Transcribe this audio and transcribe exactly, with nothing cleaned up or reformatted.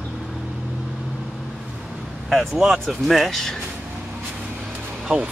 Has lots of mesh. Whole